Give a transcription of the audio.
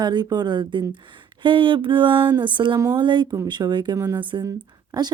শাড়ি পরার দিন। হে এভরিওয়ান, আসসালামু আলাইকুম। সবাই কেমন আছেন? আশা